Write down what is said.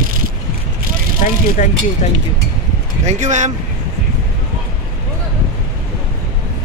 Thank you, thank you, thank you. Thank you ma'am.